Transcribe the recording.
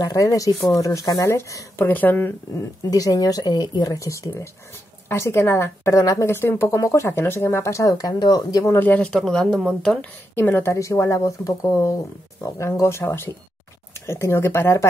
Las redes y por los canales, porque son diseños irresistibles. Así que nada, perdonadme que estoy un poco mocosa, que no sé qué me ha pasado, que llevo unos días estornudando un montón y me notaréis igual la voz un poco gangosa o así. He tenido que parar.